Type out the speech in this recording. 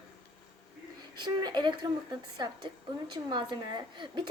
Şimdi elektromıknatıs yaptık. Bunun için malzemeler: bir